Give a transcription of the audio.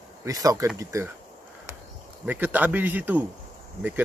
Risaukan kita. Mereka tak habis di situ. Mereka